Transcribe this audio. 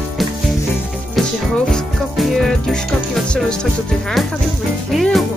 Dit is je hoofdkapje, douchekapje, wat zo straks op je haar gaat doen. Wordt heel